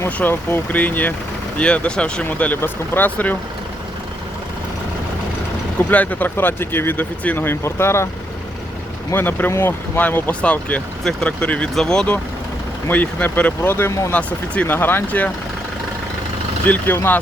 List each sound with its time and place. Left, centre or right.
0.2 s speech: left
2.5 s speech: left
5.9 s speech: left
9.1 s speech: left; by 12.1 s centre
12.9 s speech: left
14.1 s speech: centre
16.6 s speech: left